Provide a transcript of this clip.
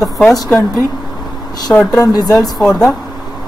The first country, short run results for the